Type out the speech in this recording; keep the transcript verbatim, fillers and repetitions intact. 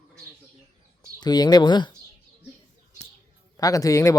ถือเองได้บ่ฮึ พากันถือเองได้บ่?